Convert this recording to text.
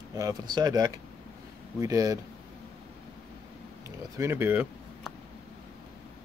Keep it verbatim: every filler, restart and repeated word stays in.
Uh, for the side deck, we did uh, three Nibiru.